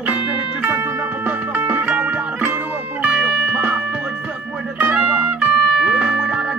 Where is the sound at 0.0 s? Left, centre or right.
Right.